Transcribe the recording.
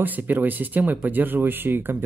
Первой системой, поддерживающей.